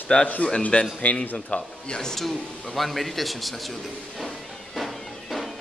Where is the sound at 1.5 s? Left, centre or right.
Left.